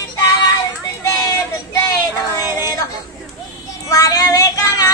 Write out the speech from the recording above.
വരവേൽക്കാൻ.